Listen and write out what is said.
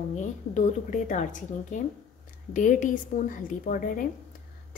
2 टुकड़े दालचीनी के, 1.5 टीस्पून हल्दी पाउडर है।